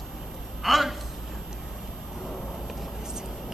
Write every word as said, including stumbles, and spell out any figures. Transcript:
Ice.